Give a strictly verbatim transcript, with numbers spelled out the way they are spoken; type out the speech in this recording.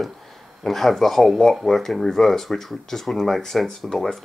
and have the whole lot work in reverse, which just wouldn't make sense for the left.